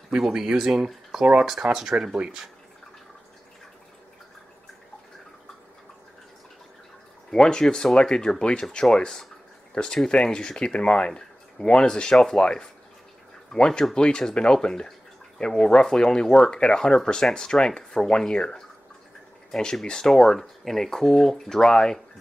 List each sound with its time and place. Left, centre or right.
0.1 s speech: centre
7.2 s speech: centre